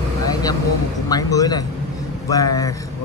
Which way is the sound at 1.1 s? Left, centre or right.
Centre.